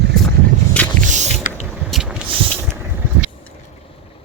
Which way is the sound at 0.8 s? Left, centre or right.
Centre.